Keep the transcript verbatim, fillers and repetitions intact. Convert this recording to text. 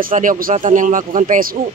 Di Oku Selatan yang melakukan P S U.